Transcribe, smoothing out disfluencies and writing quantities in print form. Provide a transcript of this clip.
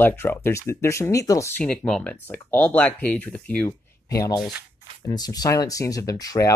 Electro. There's some neat little scenic moments, like all black page with a few panels, and then some silent scenes of them traveling.